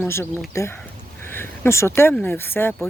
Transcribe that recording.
Може бути. Ну що, темно і все.